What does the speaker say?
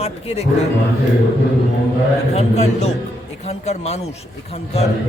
আটকে রেখে এখানকার লোক, এখানকার মানুষ, এখানকার।